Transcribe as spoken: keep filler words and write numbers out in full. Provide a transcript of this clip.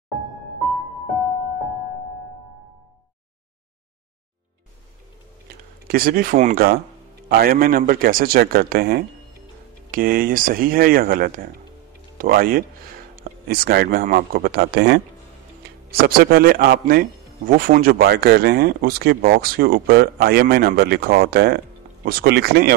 किसी भी फ़ोन का I M E I number कैसे चेक करते हैं कि ये सही है या गलत है, तो आइए इस गाइड में हम आपको बताते हैं। सबसे पहले आपने वो फ़ोन जो बाय कर रहे हैं उसके बॉक्स के ऊपर I M E I number लिखा होता है, उसको लिख लें या।